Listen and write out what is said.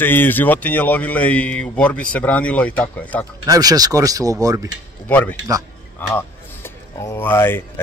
I životinje lovile i u borbi se branilo i tako je, tako? Najviše se koristilo u borbi. U borbi? Da. Aha.